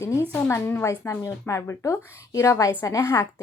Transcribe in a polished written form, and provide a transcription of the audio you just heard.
So ನನ್ನ ವಾಯ್ಸ್ನ mute ಮಾಡಿಬಿಟ್ಟು ಇರೋ ವಾಯ್ಸನ್ನೇ ಹಾಕ್ತೀನಿ.